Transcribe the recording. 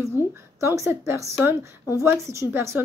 Vous, tant que cette personne, on voit que c'est une personne.